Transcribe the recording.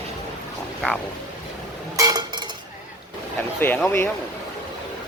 ของเก่า แผ่นเสียงก็มีครับผม